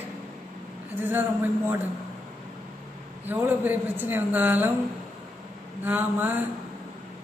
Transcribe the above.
அதுதான் ரொம்ப இம்பார்ட்டன்ட். எவ்வளோ பெரிய பிரச்சனை வந்தாலும் நாம்.